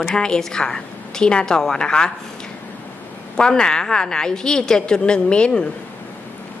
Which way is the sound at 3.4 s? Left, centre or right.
Centre.